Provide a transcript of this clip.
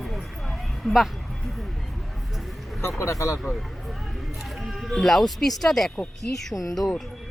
বাহ, সব কটা কালার পাবে। ব্লাউজ পিসটা দেখো কি সুন্দর।